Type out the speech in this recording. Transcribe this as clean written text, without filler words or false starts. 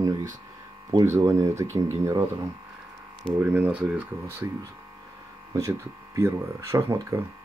Из пользования таким генератором во времена Советского Союза. Значит, первая шахматка.